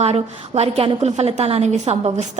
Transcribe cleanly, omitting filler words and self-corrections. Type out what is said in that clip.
వారికి అనుకూల ఫలితాలు అనేవి సంభవిస్తాయి.